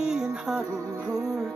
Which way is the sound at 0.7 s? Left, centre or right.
Right.